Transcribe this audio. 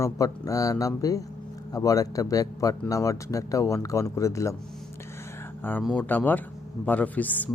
Part নামবে, আবার একটা ব্যাক পার্ট নামার জন্য একটা ওয়ান কাউন্ট করে দিলাম। আর মোট আমার 12 পিস।